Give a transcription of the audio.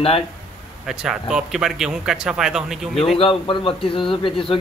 अच्छा, तो अब की बार गेहूं का अच्छा फायदा होने की उम्मीद है? गेहूं का ऊपर 3200 से 3500।